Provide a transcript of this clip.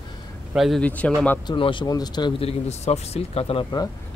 প্রাইসে দিচ্ছি আমরা মাত্র 950 টাকার ভিতরে কিন্তু সফট সিল্ক কাতান আপনারা।